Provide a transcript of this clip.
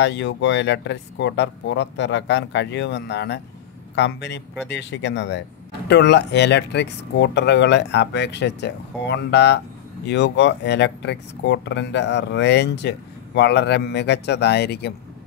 Hugo electric scooter പുറത്തിറക്കാൻ കഴിയുമെന്നാണ് company പ്രതീക്ഷിക്കുന്നത്. മറ്റുള്ള ഇലക്ട്രിക് സ്കൂട്ടറുകളെ അപേക്ഷിച്ച് Honda Yugo electric സ്കൂട്ടറിന്റെ range വളരെ മികച്ചതായിരിക്കും.